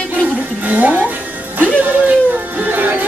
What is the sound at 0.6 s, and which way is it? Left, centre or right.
Music, right.